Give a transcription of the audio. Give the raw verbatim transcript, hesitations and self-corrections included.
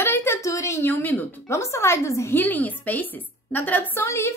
Arquitetura em um minuto. Vamos falar dos Healing Spaces? Na tradução livre,